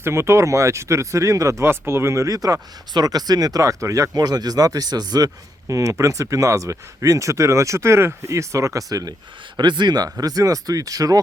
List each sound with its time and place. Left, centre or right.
0.0 s speech: right
9.6 s speech: right